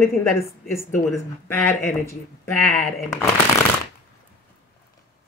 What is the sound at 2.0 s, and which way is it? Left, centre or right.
Speech, centre.